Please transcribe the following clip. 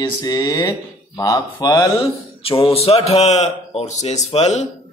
से भागफल 64 और शेषफल।